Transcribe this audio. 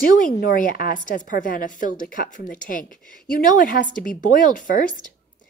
doing?" Noria asked as Parvana filled a cup from the tank. "You know it has to be boiled first."